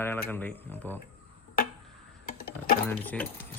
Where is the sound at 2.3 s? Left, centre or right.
Left.